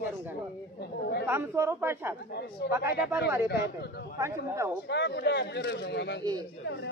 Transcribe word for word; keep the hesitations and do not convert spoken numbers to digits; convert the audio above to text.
Pamusoro pacha pakaita paruware paipa panochimuka hope. Pakuda. Eh.